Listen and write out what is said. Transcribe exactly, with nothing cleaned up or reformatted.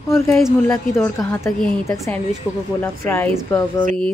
और गाइस मुल्ला की दौड़ कहाँ तक, यहीं तक। Sandwich, Coca Cola, fries, burger, ये।